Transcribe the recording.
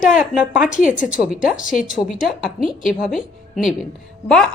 আপনার পাঠিয়েছে ছবিটা, সেই ছবিটা আপনি এভাবে নেবেন, বা।